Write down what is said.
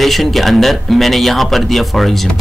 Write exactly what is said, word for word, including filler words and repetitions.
के अंदर मैंने यहाँ पर दिया फॉर एग्जांपल।